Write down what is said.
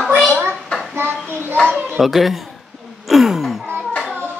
Oke.